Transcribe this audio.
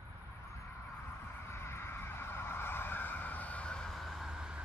(no speech)